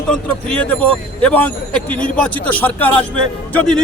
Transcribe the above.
গণতন্ত্র ফিরিয়ে দেব এবং একটি নির্বাচিত সরকার আসবে। যদি।